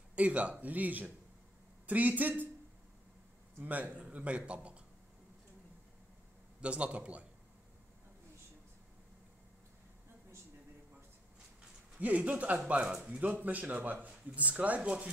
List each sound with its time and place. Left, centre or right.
0.1 s speech: right
3.6 s speech: right
6.6 s speech: right
12.0 s speech: right
12.8 s speech: centre
13.2 s speech: right